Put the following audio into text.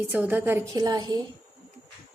14 तारखेला आहे.